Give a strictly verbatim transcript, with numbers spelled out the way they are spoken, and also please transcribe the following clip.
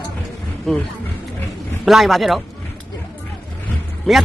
อืมမလာရင်ဘာဖြစ်တော့။